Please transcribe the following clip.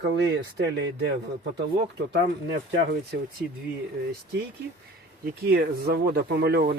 Коли стеля йде в потолок, то там не втягуються оці дві стійки, які з заводу помальовані.